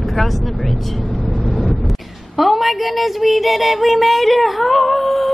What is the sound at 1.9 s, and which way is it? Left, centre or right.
A woman's voice, centre.